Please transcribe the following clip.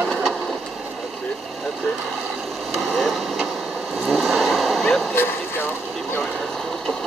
That's it, that's it. Yep. Yep, keep going, keep going. That's good.